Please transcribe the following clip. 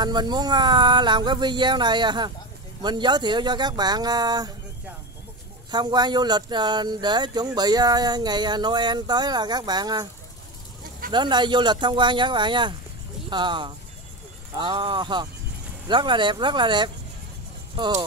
Mình muốn làm cái video này, mình giới thiệu cho các bạn tham quan du lịch để chuẩn bị ngày Noel tới là các bạn đến đây du lịch tham quan nha các bạn nha. Rất là đẹp, rất là đẹp.